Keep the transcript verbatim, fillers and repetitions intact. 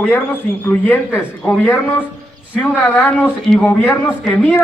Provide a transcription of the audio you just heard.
Gobiernos incluyentes, gobiernos ciudadanos y gobiernos que miran.